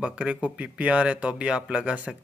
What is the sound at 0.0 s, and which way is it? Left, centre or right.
Speech, centre.